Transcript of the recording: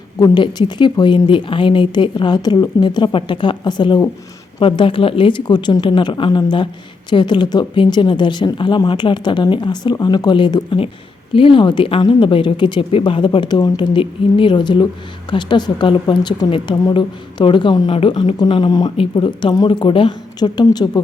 గుండె చితికిపోయింది. ఆయనైతే రాత్రులు నిద్ర పట్టక అసలు పద్దాకలా లేచి కూర్చుంటున్నారు ఆనంద. చేతులతో పెంచిన దర్శన్ అలా మాట్లాడతాడని అసలు అనుకోలేదు అని లీలావతి ఆనంద భైరవికి చెప్పి బాధపడుతూ ఉంటుంది. ఇన్ని రోజులు కష్ట సుఖాలు పంచుకునే తమ్ముడు తోడుగా ఉన్నాడు అనుకున్నానమ్మా. ఇప్పుడు తమ్ముడు కూడా చుట్టం చూపు.